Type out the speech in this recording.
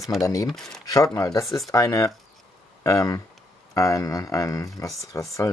Mal daneben. Schaut mal, das ist eine, was soll